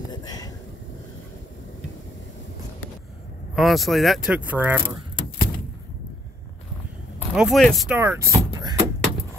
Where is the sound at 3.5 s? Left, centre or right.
Centre.